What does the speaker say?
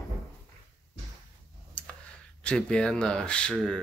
这边呢是。